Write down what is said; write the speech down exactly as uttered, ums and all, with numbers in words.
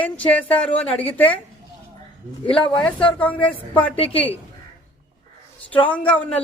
ఏం చేశారు అని అడిగితే, ఇలా వైఎస్ఆర్ కాంగ్రెస్ పార్టీకి స్ట్రాంగ్ గా ఉన్న.